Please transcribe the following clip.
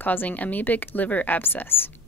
causing amoebic liver abscess.